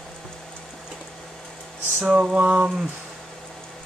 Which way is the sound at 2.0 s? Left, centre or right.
Right.